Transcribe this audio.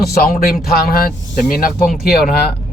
สองริมทางนะฮะจะมีนักท่องเที่ยวนะฮะ